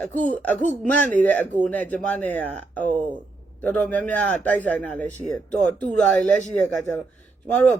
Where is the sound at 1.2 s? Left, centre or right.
Centre.